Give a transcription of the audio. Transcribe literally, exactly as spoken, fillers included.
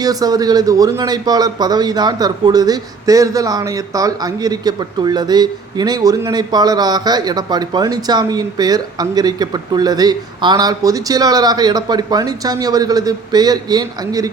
S அவர்களது ஒருங்கிணைப்பாளர் பதவிதான் தற்பொழுது தேர்தல் ஆணையத்தால் அங்கீகரிக்கப்பட்டுள்ளது. இணை ஒருங்கிணைப்பாளராக எடப்பாடி பழனிசாமியின் பெயர் அங்கீகரிக்கப்பட்டுள்ளது. ஆனால் பொதுச் செயலாளராக எடப்பாடி பழனிசாமி அவர்களது பெயர் ஏன் அங்கீகரிக்க